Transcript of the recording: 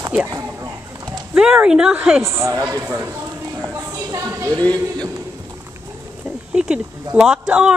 Yeah. Very nice. All right, I'll get first. All right. Ready? Yep. Okay. He could lock the arm.